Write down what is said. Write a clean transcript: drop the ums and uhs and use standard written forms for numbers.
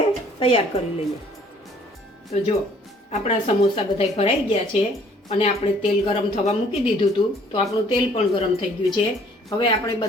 તૈયાર કરી લઈએ. તો જો, આપણા સમોસા બધા ભરાઈ ગયા છે અને આપણે તેલ ગરમ થવા મૂકી દીધું હતું, તો આપણું તેલ પણ ગરમ થઈ ગયું છે. હવે આપણે